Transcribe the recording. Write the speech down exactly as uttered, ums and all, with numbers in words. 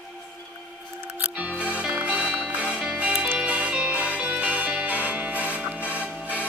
(no speech)